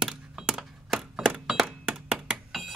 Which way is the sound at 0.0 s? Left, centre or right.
Centre.